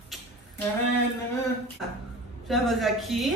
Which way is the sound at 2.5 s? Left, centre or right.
Centre.